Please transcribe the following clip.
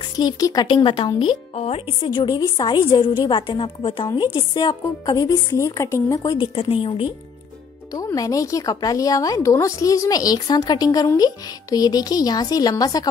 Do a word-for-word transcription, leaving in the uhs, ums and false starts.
Sleeve की cutting बताऊंगी और इससे जुड़ी हुई सारी ज़रूरी बातें मैं आपको बताऊंगी, जिससे आपको कभी भी स्लीव कटिंग में कोई दिक्कत नहीं होगी। तो मैंने एक ये कपड़ा लिया हुआ है, दोनों स्लीव्स में एक साथ कटिंग करूंगी। तो ये देखिए, यहाँ से लंबा सा।